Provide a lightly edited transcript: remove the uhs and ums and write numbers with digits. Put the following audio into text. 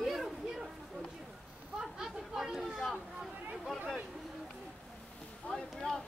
Не бързай! Айде, Боян!